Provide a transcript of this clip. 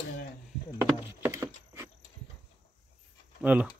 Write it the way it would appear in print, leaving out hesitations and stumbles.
Ơ lŏ.